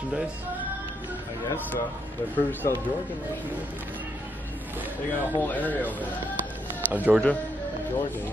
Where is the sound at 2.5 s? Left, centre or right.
Left.